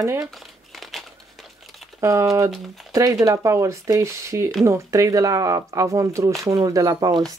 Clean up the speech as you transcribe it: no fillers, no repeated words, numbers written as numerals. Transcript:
3 de la Power Stay și... Nu, 3 de la Avon True și unul de la Power.